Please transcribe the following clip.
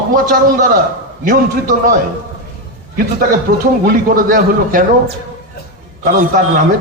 ধর্মাচরণ দ্বারা নিয়ন্ত্রিত নয়। কিন্তু তাকে প্রথম গুলি করে দেওয়া হলো কেন? কারণ তার নামের।